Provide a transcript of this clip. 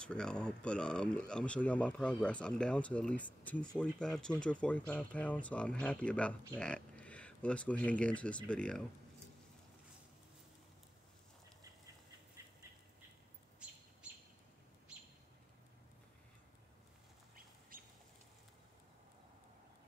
For y'all, but I'm gonna show y'all my progress. I'm down to at least 245 pounds, so I'm happy about that. But let's go ahead and get into this video.